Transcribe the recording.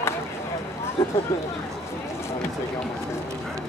Trying to take out my family.